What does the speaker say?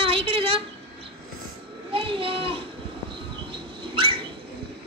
इकडे जा.